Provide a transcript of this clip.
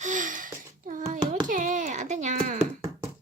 아, 이거 왜 이렇게 안 되냐.